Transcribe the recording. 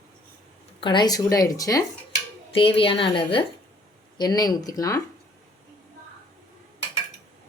கடாய் சூடாயிடுச்சு. தேவையான அளவு எண்ணெய் ஊற்றிக்கலாம்.